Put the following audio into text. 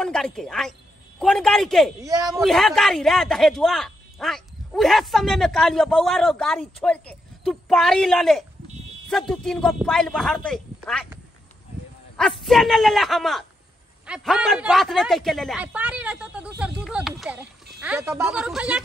गाड़ी के आय, कोन गाड़ी के? उहे गाड़ी रे दहेजुआ आय। उहे समय में कहलियो बौआ रो गाड़ी छोड़ के तू पारी ल ले से 2-3 गो पाइल बहरतै आय, आ से न लेले हमर बात नहीं कह के लेले। आइ पारी रहतो तो दूसर दूधो दूधते रे। से तो बाबू। रुपया।